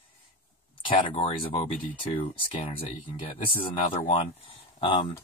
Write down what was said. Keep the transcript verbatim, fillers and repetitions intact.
categories of O B D two scanners that you can get. This is another one. Um,